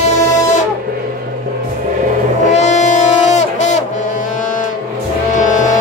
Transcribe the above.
(no speech)